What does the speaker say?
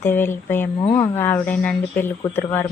వెళ్ళిపోయాము. ఆవిడేనండి పెళ్లి కూతురు వారు.